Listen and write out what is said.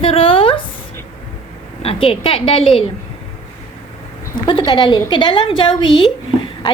Terus. Okey, kad dalil. Apa tu kad dalil? Okey, dalam Jawi.